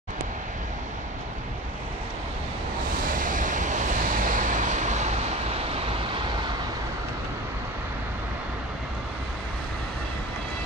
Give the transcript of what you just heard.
(no speech)